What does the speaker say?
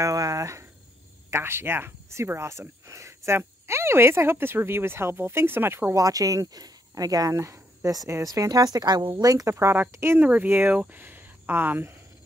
Gosh, yeah, super awesome. So anyways, I hope this review was helpful. Thanks so much for watching. And again, this is fantastic. I will link the product in the review.